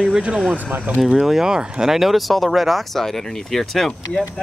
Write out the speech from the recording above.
The original ones, Michael. They really are. And I noticed all the red oxide underneath here too. Yep.